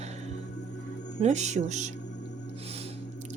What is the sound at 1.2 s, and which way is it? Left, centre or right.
Speech, right.